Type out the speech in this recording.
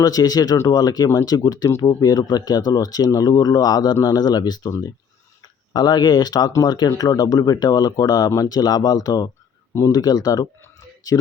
చేసేటువంటి వాళ్ళకి మంచి గుర్తింపు, పేరు ప్రఖ్యాతులు వచ్చి నలుగురిలో ఆదరణ అనేది లభిస్తుంది. అలాగే స్టాక్ మార్కెట్లో డబ్బులు పెట్టే వాళ్ళకు కూడా మంచి లాభాలతో ముందుకెళ్తారు.